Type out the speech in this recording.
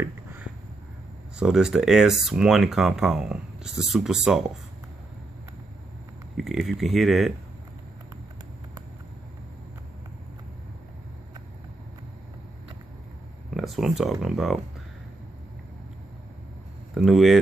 So this the S1 compound. Just the super soft. If you can hear that. That's what I'm talking about. The new